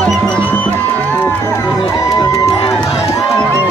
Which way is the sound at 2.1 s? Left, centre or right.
Left.